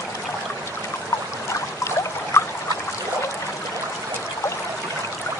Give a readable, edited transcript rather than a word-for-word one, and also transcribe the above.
(no speech)